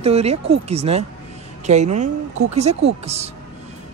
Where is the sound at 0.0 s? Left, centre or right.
Centre.